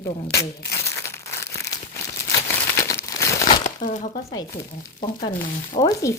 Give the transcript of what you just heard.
ดงเด เออเขาก็ใส่ถุงป้องกันมา โอ้ยสี